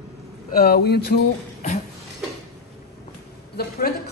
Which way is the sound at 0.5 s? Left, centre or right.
Left.